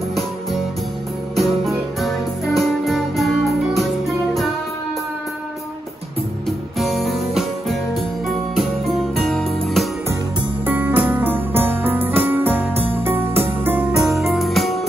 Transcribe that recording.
They answered the babush house.